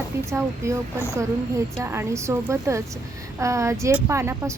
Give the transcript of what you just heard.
मातीचा उपयोग पण करून घ्यायचा आणि सोबतच जे पानापासून.